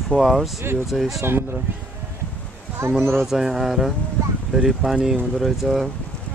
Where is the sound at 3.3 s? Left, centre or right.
Centre.